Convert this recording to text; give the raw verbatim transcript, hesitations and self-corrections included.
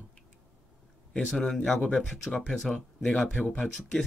에서는 야곱의 팥죽 앞에서 내가 배고파 죽게